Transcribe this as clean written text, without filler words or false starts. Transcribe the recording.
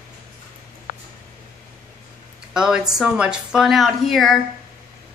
Oh, it's so much fun out here.